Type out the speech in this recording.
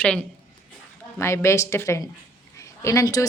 Friend, my best friend. ಏನನ್.